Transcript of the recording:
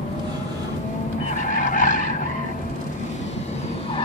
(no speech)